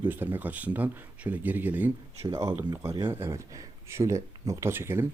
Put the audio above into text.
Göstermek açısından şöyle geri geleyim. Şöyle aldım yukarıya. Evet. Şöyle nokta çekelim.